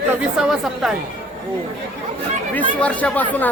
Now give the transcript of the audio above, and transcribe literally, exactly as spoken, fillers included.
विसावा सप्ताह आहे. वीस वर्षापासून.